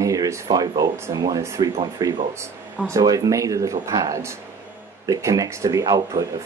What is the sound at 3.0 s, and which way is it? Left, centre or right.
Speech, right.